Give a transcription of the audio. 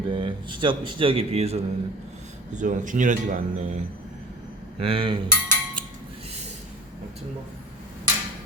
시작에 비해서는 그죠? 균일하지가 않네. 에이. 아무튼 뭐.